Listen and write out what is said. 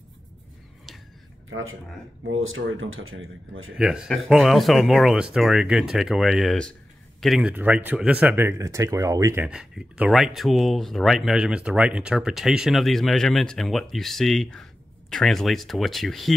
Gotcha. All right. Moral of the story, don't touch anything unless you have. Yes. Well, also a moral of the story, a good takeaway is getting the right tool. This has been a takeaway all weekend. The right tools, the right measurements, the right interpretation of these measurements, and what you see translates to what you hear.